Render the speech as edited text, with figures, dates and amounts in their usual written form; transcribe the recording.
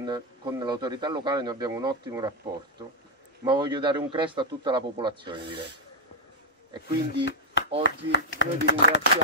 Con l'autorità locale noi abbiamo un ottimo rapporto, ma voglio dare un cresto a tutta la popolazione, direi. E quindi oggi noi vi ringraziamo.